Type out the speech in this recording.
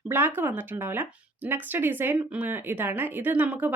Black വന്നിട്ടുണ്ടാവില്ല. Next design ഇതാണ്. ഇത് നമുക്ക്.